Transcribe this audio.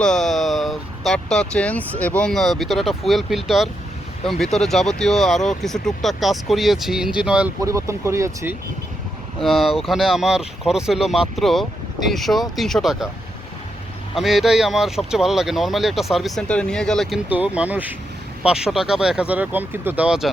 তারটা চেঞ্জ এবং ভিতরে একটা ফুয়েল ফিল্টার এবং ভিতরে যাবতীয় আরও কিছু টুকটাক কাজ করিয়েছি, ইঞ্জিন অয়েল পরিবর্তন করিয়েছি। ওখানে আমার খরচ হইল মাত্র 300 টাকা। আমি এটাই আমার সবচেয়ে ভালো লাগে। নর্মালি একটা সার্ভিস সেন্টারে নিয়ে গেলে কিন্তু মানুষ 500 টাকা বা 1000-এর কম কিন্তু দেওয়া যায়।